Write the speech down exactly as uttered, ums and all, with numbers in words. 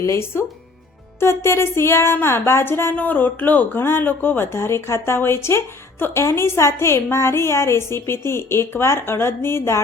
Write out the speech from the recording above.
લઈશું. તો અત્યારે શિયાળામાં બાજરાનો રોટલો ઘણા લોકો વધારે ખાતા હોય છે, તો એની સાથે મારી આ રેસીપીથી એકવાર અડદની દાળ.